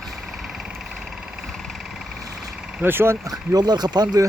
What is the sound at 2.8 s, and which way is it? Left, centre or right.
Speech, right.